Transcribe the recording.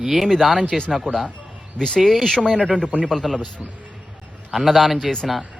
ఏమి దానం చేసినా కూడా విశేషమైనటువంటి పుణ్యఫలితం లభిస్తుంది. అన్నదానం చేసినా,